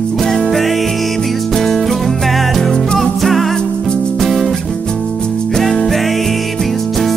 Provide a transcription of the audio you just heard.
Well, baby, it's just a matter of time. Yeah, baby, it's just